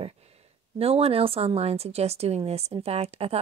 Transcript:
No one else online suggests doing this. In fact, I thought